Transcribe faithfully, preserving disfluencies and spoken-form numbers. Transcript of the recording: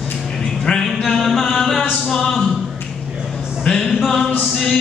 And he drank down my last one, then bought.